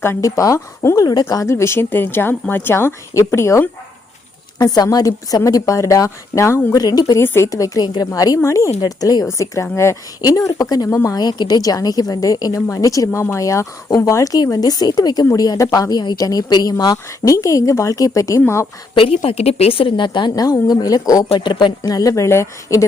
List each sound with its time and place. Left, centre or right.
0.0 s a woman's voice: left
0.9 s a woman's voice: left
4.5 s a woman's voice: left
6.7 s a woman's voice: left
7.2 s a woman's voice: left
7.5 s a woman's voice: left
8.4 s a woman's voice: left
8.8 s a woman's voice: left
10.2 s a woman's voice: left
17.3 s a woman's voice: left
20.0 s a woman's voice: left
20.3 s a woman's voice: left
21.4 s speech: left
21.9 s a woman's voice: left